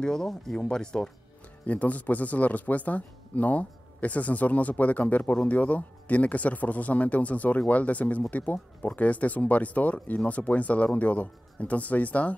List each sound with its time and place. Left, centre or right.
0.0 s speech: centre
1.7 s speech: left